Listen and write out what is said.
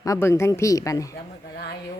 มาเบิ่งทั้งพี่บัดนี้ แล้วมันก็หลายอยู่